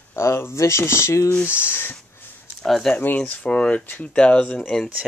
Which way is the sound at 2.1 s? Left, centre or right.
Left.